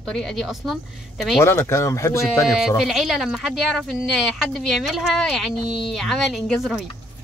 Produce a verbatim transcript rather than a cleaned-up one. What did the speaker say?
الطريقة دي أصلا، تمام. ولا أنا كان ما بحبش التانية بصراحة. في العيلة لما حد يعرف ان حد بيعملها يعني عمل إنجاز رهيب.